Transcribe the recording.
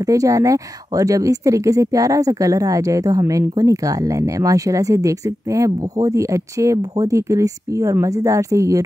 जाना है और जब इस तरीके से प्यारा सा कलर आ जाए तो हमने इनको निकाल लेना है। माशाल्लाह से देख सकते हैं बहुत ही अच्छे, बहुत ही क्रिस्पी और मज़ेदार से ये।